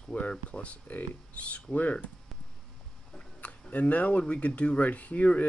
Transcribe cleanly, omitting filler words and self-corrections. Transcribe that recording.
Squared plus a squared. And now what we could do right here